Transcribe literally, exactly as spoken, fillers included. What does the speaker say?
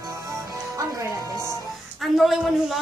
I'm great at this. I'm the only one who lost.